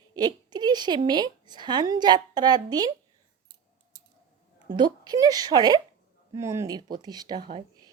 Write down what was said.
31শে মে স্নানযাত্রার দিন দক্ষিণেশ্বরের মন্দির প্রতিষ্ঠা হয়।